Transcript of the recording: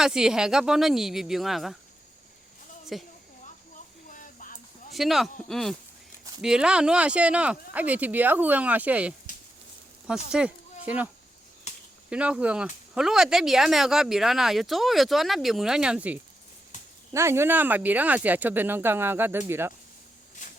Siq haeq gar bawr nar nyiq bif bif nga gar. Sher nawr, bif lar nmr-aq sher nawr, arbif tiqbif arhu ghae nga sher. Panser, sher nawr, sher nawr hu ghae nga. Heulof ghae taef bif-ar mae gar bif lar nar, yawtsov yawtsov nar bif muiq lar nya maqsiq. Nar nymr nar maqbif lar nga siq, aqcawq baeqnan ga nga gar deuq bif lar.